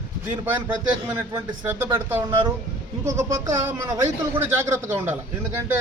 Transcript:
దీనిపైన ప్రత్యేకమైనటువంటి శ్రద్ధ పెడతా ఉన్నారు. ఇంకొక పక్క మన రైతులు కూడా జాగ్రత్తగా ఉండాలి. ఎందుకంటే